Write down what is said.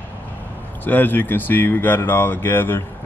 So as you can see, we got it all together.